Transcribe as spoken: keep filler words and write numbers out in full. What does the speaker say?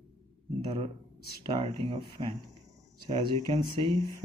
the starting of fan. So as you can see,